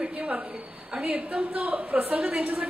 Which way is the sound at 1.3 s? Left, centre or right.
Right.